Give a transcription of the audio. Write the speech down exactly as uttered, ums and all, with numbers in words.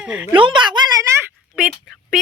ลุงบอกว่าอะไรนะ ปิด